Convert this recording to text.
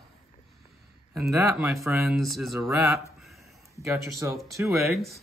And that, my friends, is a wrap. You got yourself 2 eggs.